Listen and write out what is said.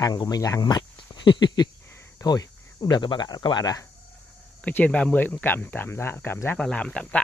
Hàng của mình là hàng mặt. Thôi cũng được các bạn ạ. Cái trên 30 cũng cảm giác là làm tạm tạm.